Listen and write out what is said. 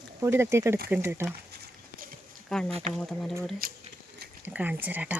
പൊടി തട്ടിയൊക്കെ എടുക്കുന്നുണ്ട് കേട്ടോ. കാണാട്ടോ മൂത്തമ്മേന്റെ വീട്, ഞാൻ കാണിച്ചു തരാം കേട്ടോ.